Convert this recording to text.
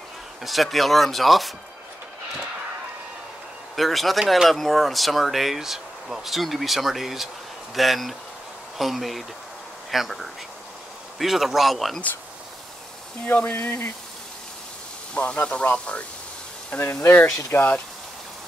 And set the alarms off. There is nothing I love more on summer days, well, soon to be summer days, than homemade hamburgers. These are the raw ones. Yummy! Well, not the raw part. And then in there she's got